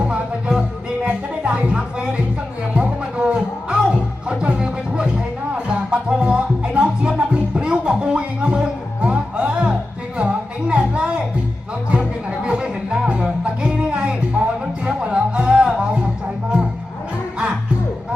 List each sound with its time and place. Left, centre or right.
0.0 s music: centre
17.3 s music: centre